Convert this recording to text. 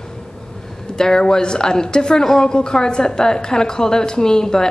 There was a different oracle card set that kind of called out to me, but